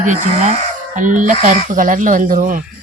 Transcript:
வச்சிங்கன்னா நல்லா கருப்பு கலரில் வந்துடும்.